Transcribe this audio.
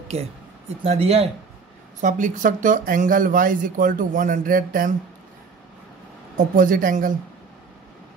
के इतना दिया है। सो आप लिख सकते हो angle Y is equal to 110 opposite angle.